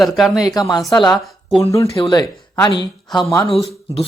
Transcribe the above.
सरकारने एका माणसाला कोंडून ठेवलंय आणि हा माणूस.